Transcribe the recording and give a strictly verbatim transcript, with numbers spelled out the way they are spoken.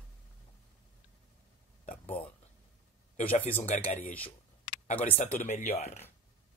Tá bom. Eu já fiz um gargarejo. Agora está tudo melhor.